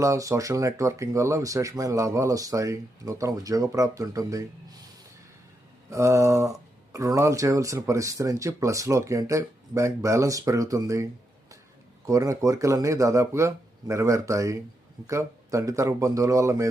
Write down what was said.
Social networking వల్ల విశేషమైన లాభాలు వస్తాయి. నూతన ఉద్యోగ ప్రాప్తి ఉంటుంది. రుణాలు చేయవలసిన పరిస్థితి నుంచి ప్లస్లోకి, అంటే బ్యాంక్ బ్యాలెన్స్ పెరుగుతుంది. కోరిన కోరికలన్నీ దాదాపుగా నెరవేరుతాయి. ఇంకా తండ్రి తరపు బంధువుల వల్ల మేలు.